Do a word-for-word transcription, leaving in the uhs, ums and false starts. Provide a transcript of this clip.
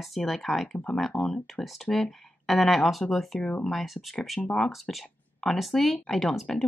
See like how I can put my own twist to it. And then I also go through my subscription box, which honestly, I don't spend too